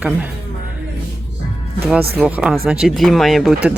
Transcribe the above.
Два з двох. А, значить, дві має бути.